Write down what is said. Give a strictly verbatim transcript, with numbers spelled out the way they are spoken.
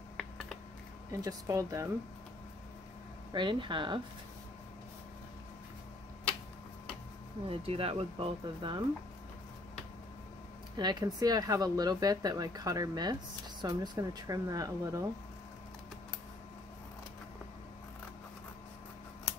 And just fold them right in half. I'm gonna do that with both of them. And I can see I have a little bit that my cutter missed, so I'm just gonna trim that a little.